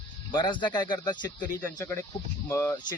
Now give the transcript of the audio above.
बऱ्याचदा काय करतात शेतकरी, ज्यांच्याकडे खूप शेती.